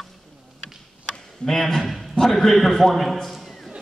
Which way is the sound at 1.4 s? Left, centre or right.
Centre.